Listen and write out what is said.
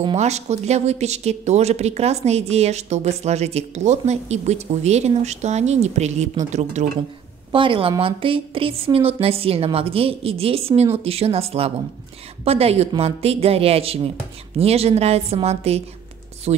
Бумажку для выпечки тоже прекрасная идея, чтобы сложить их плотно и быть уверенным, что они не прилипнут друг к другу. Парила манты 30 минут на сильном огне и 10 минут еще на слабом. Подают манты горячими. Мне же нравятся манты с